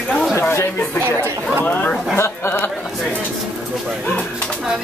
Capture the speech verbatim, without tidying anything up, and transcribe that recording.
Jamie's the guy. Remember?